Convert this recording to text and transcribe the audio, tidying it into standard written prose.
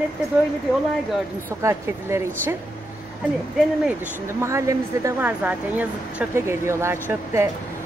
İnternette böyle bir olay gördüm sokak kedileri için. Hani denemeyi düşündüm. Mahallemizde de var zaten. Yazık, çöpe geliyorlar. Çöpte.